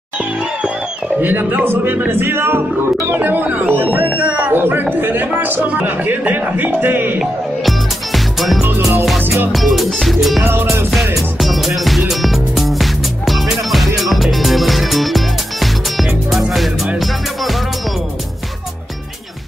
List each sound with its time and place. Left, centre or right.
1.2 s a man's voice: right
7.2 s music: centre